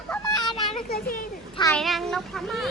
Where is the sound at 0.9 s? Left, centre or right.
Left.